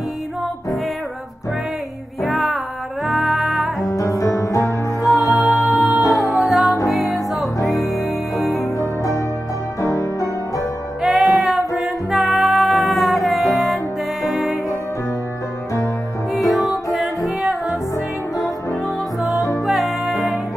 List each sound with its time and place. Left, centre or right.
2.2 s music: centre
3.9 s music: left
5.4 s music: centre
9.8 s music: left
11.0 s music: centre
16.3 s music: centre
17.9 s music: left
19.6 s music: centre